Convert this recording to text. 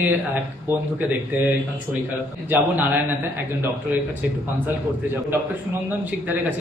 এক বন্ধুকে দেখতে, এখন শরীর খারাপ, যাবো নারায়ণাতে একজন ডক্টরের কাছে একটু কনসাল্ট করতে যাবো, ডক্টর সুনন্দন শিকদারের কাছে।